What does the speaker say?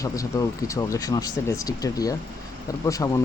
সাথে সাথেও কিছু অবজেকশন আসছে, রেস্ট্রিক্টেড এরিয়া। তারপর সামান্য।